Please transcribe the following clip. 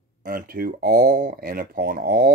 unto all and upon all.